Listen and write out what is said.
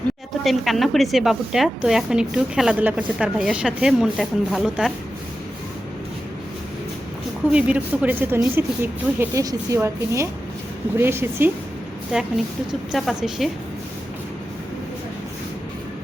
এত টাইম কান্না করেছে বাবুটা, তো এখন একটু খেলাধুলা করছে তার ভাইয়ার সাথে, মনটা এখন ভালো তার। খুবই বিরক্ত করেছে, তো নিচে থেকে একটু হেঁটে এসেছি, ওকে নিয়ে ঘুরে এসেছি, তো এখন একটু চুপচাপ আছে সে।